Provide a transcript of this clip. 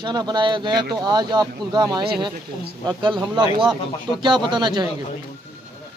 निशाना बनाया गया, तो आज आप कुलगाम आए हैं, कल हमला हुआ, तो क्या बताना चाहेंगे?